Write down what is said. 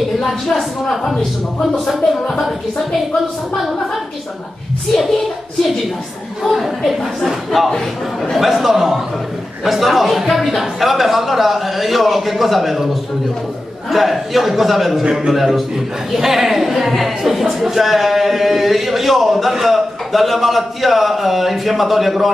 La ginnastica non la fa nessuno, quando sta bene non la fa perché sta bene, quando sta male non la fa perché sta male. Sia dieta sia ginnastica, come e basta. No, questo no. Questo no. È capitato. E vabbè, ma allora io che cosa vedo allo studio? Cioè, io che cosa vedo secondo lei allo studio? Cioè, io dalla malattia infiammatoria cronica.